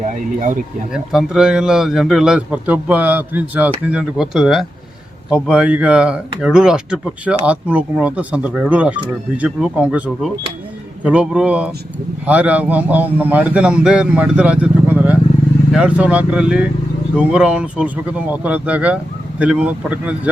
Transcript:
ಇಲ್ಲಿ ಯಾವ ರೀತಿ ಅಂತ? ಏನು ತಂತ್ರ ಇಲ್ಲ, ಜನರು ಎಲ್ಲ ಪ್ರತಿಯೊಬ್ಬ 10 ನಿಮಿಷ ಜನರಿಗೆ ಗೊತ್ತದೆ. ಒಬ್ಬ ಈಗ ಎರಡೂ ರಾಷ್ಟ್ರೀಯ ಪಕ್ಷ ಆತ್ಮಲೋಕ ಮಾಡುವಂಥ ಸಂದರ್ಭ. ಎರಡೂ ರಾಷ್ಟ್ರ BJP Congress ಅವರು ಕೆಲವೊಬ್ಬರು ಹಾರಿ ಅವ್ನ ಮಾಡಿದ್ದೆ ನಮ್ಮದೇ ಮಾಡಿದ್ದೆ ರಾಜ್ಯ ತಿಳ್ಕೊಂಡ್ರೆ, 2004ರಲ್ಲಿ ಡೋಂಗೂರಾವನ್ನು ಸೋಲಿಸ್ಬೇಕಂತ ಅವತಾರ ಇದ್ದಾಗ ತಲೆ ಪಟಕನ.